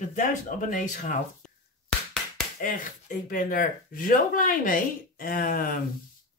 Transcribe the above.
De 1000 abonnees gehaald. Echt, ik ben daar zo blij mee.